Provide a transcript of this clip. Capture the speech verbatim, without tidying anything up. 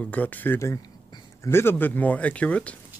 Gut feeling. A little bit more accurate.